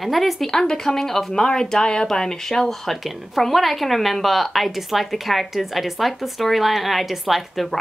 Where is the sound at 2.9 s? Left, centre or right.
Centre.